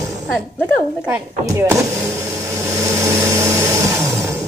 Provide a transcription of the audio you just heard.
Hun, let go, let go. Hun, you do it.